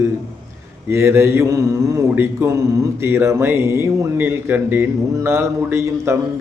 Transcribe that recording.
எதையும் முடிக்கும் திறமை உன்னில் கண்டேன், உன்னால் முடியும் தம்பி.